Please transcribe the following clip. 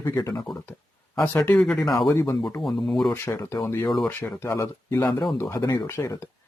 Certificate ಅನ್ನ ಕೊಡುತ್ತೆ. ಆ ಸರ್ಟಿಫಿಕೇಟಿನ ಅವಧಿ ಬಂದ್ಬಿಟ್ಟು ಒಂದು 3 ವರ್ಷ ಇರುತ್ತೆ, ಒಂದು 7 ವರ್ಷ ಇರುತ್ತೆ, ಅಲ್ಲ ಇಲ್ಲಾಂದ್ರೆ ಒಂದು 15 ವರ್ಷ ಇರುತ್ತೆ.